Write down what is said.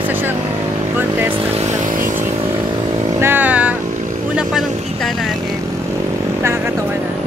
Isa siyang contestant ng PGT na una pa lang kita natin, nakakatawa na.